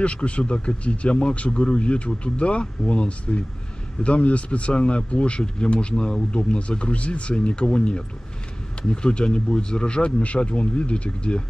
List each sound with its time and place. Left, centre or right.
0.0 s speech: left